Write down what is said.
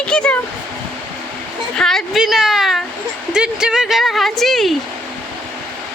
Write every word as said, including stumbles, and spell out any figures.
কি দাও, হাসবি না, দুটো করে হাসি।